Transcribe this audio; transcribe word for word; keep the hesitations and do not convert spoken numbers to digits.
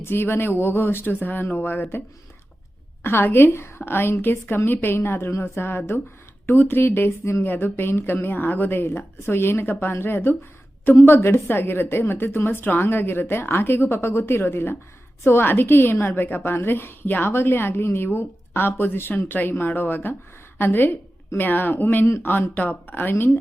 ಜೀವನೇ ಹೋಗೋವಷ್ಟು ಸಹ ನೋವಾಗುತ್ತೆ. ಹಾಗೆ ಇನ್ ಕೇಸ್ ಕಮ್ಮಿ ಪೇಯ್ನ್ ಆದ್ರೂ ಸಹ ಅದು two three days ನಿಮಗೆ ಅದು ಪೇಯ್ನ್ ಕಮ್ಮಿ ಆಗೋದೇ ಇಲ್ಲ. ಸೊ ಏನಕ್ಕಪ್ಪ ಅಂದರೆ ಅದು ತುಂಬ ಗಡಸಾಗಿರುತ್ತೆ ಮತ್ತು ತುಂಬ ಸ್ಟ್ರಾಂಗ್ ಆಗಿರುತ್ತೆ. ಆಕೆಗೂ ಪಾಪ ಗೊತ್ತಿರೋದಿಲ್ಲ. ಸೊ ಅದಕ್ಕೆ ಏನು ಮಾಡಬೇಕಪ್ಪ ಅಂದರೆ, ಯಾವಾಗಲೇ ಆಗಲಿ ನೀವು ಆ ಪೊಸಿಷನ್ ಟ್ರೈ ಮಾಡೋವಾಗ, ಅಂದರೆ women on top, I mean.